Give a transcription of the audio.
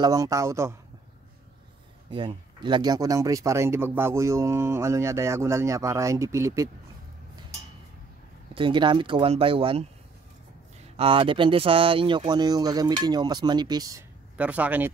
Dalawang tao to. Ayan. Ilagyan ko ng brace para hindi magbago yung ano niya, diagonal niya, para hindi pilipit. Ito yung ginamit ko, 1 by 1. Depende sa inyo kung ano yung gagamitin nyo, mas manipis. Pero sa akin.